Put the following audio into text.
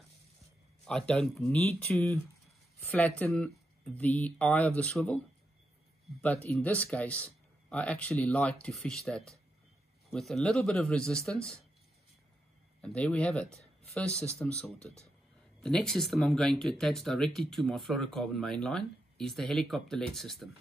I don't need to flatten the eye of the swivel, but in this case, I actually like to fish that with a little bit of resistance. And there we have it. First system sorted. The next system I'm going to attach directly to my fluorocarbon mainline is the Helicopterlet system.